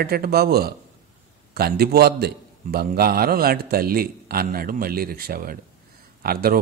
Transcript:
బాబు, కందిపోద్ది, బంగారం లాంటి తల్లి అన్నాడు మళ్ళీ రిక్షావాడు. అర్ధ.